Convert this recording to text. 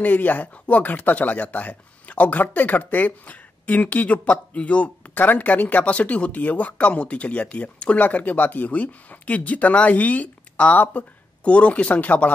Area है वह घटता चला जाता है और घटते घटते इनकी जो current carrying capacity होती है वह कम होती चली जाती है। कुल मिलाकर के बात ये हुई कि जितना ही आप कोरों की संख्या बढ़ा।